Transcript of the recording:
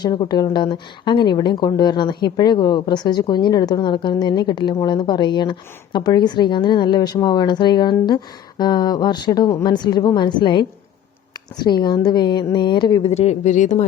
കുട്ടികളുണ്ടാകുന്നത്. അങ്ങനെ ഇവിടെയും കൊണ്ടുവരണമെന്ന്. ഇപ്പോഴേ പ്രസവിച്ച് കുഞ്ഞിന്റെ അടുത്തോട് നടക്കാനൊന്നും എന്നെ കിട്ടില്ല മോളെ എന്ന് പറയുകയാണ്. അപ്പോഴേക്ക് ശ്രീകാന്തിന് നല്ല വിഷമാവുകയാണ്. ശ്രീകാന്ത് വർഷയുടെ മനസ്സിലിരിപ്പ് മനസ്സിലായി. ശ്രീകാന്ത് നേരെ വിപരീതമായി.